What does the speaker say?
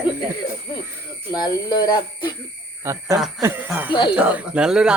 നല്ലൊരു അത്തം. നല്ലൊരു.